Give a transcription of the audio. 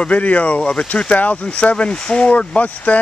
A video of a 2007 Ford Mustang.